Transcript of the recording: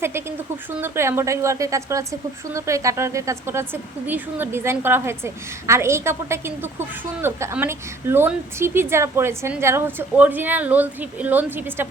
সাইডটা কিন্তু খুব সুন্দর করে এমব্রয়ডারি ওয়ার্কের কাজ করা আছে, খুব সুন্দর করে কাটওয়ার্কের কাজ করা আছে, খুবই সুন্দর ডিজাইন করা হয়েছে। আর এই কাপড়টা কিন্তু খুব সুন্দর, মানে loan three piece যারা পরেছেন, যারা হচ্ছে original loan three পিসটা।